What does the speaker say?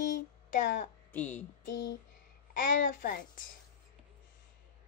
The D. The elephant.